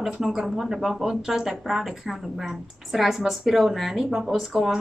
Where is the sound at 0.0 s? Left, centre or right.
Centre.